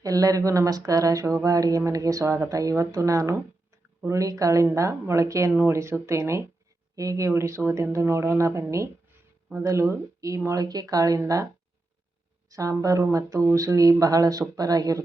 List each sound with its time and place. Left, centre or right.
0.0 s speech: right
12.5 s speech: right